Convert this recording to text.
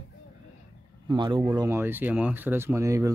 માળવો બોલવામાં આવે છે. એમાં સરસ મને.